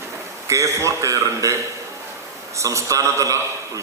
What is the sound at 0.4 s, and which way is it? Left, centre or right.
A man's voice, right.